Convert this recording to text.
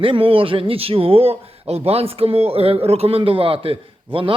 Не може нічого Албанському рекомендувати. Вона.